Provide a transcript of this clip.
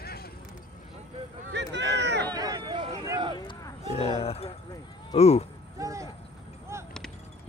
Yeah. Ooh.